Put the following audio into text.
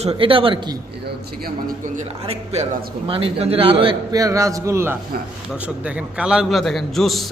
এটা আবার কি? এটা হচ্ছে গিয়ে মানিকগঞ্জের আরেক পেয়ার রাজগোল্লা। মানিকগঞ্জের আরো এক পেয়ার রাজগোল্লা। হ্যাঁ। দর্শক দেখেন কালারগুলো দেখেন জোস।